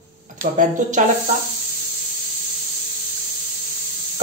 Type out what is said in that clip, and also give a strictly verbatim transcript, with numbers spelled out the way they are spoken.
अथवा वैद्युत चालकता।